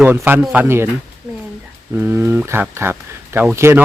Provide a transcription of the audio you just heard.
โดนฟันเห็น แม่นจ้ะ อืมครับครับก็โอเคเนาะ